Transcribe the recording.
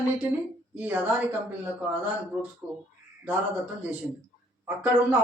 నీటిని ఈ అదాని కంపెనీలకు, అదాని గ్రూప్స్కు దారాదత్తం చేసింది. అక్కడున్న.